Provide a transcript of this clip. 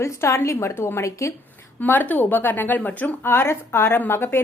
Stanley மருத்துவமனைக்கு மருத்துவ உபகரணங்கள் மற்றும் RSRM மகப்பேறு.